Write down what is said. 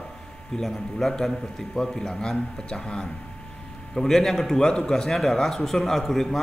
bilangan bulat dan bertipe bilangan pecahan. Kemudian yang kedua tugasnya adalah susun algoritma.